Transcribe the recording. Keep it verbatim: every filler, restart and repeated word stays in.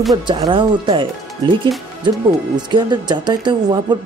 पर जा रहा होता है, लेकिन जब वो उसके अंदर जाता है तो वहाँ पर।